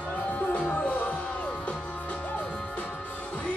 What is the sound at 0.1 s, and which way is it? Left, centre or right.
Music, left.